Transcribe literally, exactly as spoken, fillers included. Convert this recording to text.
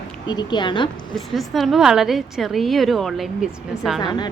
ഇരിക്കുകയാണ്. ബിസിനസ് എന്ന് പറയുമ്പോൾ വളരെ ചെറിയൊരു ഓൺലൈൻ ബിസിനസ്സാണ്.